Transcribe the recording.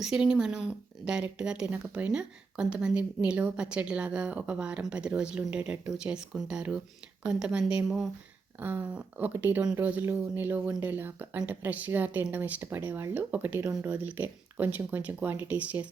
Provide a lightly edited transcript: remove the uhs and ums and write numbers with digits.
ఉసిరిని మనం డైరెక్ట్గా తినకపోయినా కొంతమంది నిలువ పచ్చడిలాగా ఒక వారం 10 రోజులు ఉండేటట్టు చేసుకుంటారు. కొంతమంది ఏమో 1-2 రోజులు నిలువ ఉండేలాగా, అంటే ఫ్రెష్గా తినడం ఇష్టపడే వాళ్ళు 1-2 రోజులకే కొంచెం కొంచెం క్వాంటిటీస్.